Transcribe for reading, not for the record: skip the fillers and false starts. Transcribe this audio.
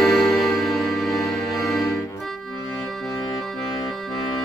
(no speech)